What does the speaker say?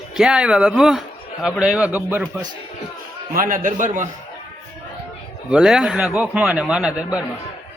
ક્યાં આવ્યા બાપુ? આપણે આવ્યા ગબ્બર ફસ માના દરબારમાં. ભલે. ગબ્બરના ગોખમાં અને માના દરબારમાં.